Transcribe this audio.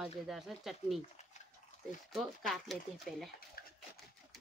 मज़ेदार सा चटनी। तो इसको काट लेते हैं पहले।